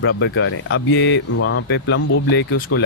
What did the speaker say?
बराबर कर रहे हैं। अब ये वहाँ पे प्लम बोब लेके उसको।